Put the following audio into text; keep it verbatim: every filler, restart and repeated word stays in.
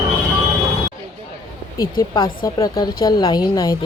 इथे पाच सहा प्रकारच्या लाईन आहेत.